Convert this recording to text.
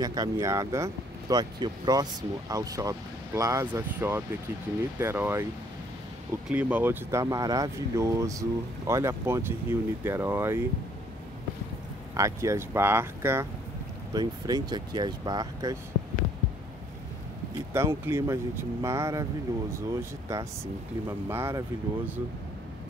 Minha caminhada. Tô aqui próximo ao Shopping Plaza Shopping aqui de Niterói. O clima hoje tá maravilhoso. Olha a ponte Rio Niterói. Aqui as barcas. Tô em frente aqui às barcas. E tá um clima, gente, maravilhoso. Hoje tá assim, um clima maravilhoso.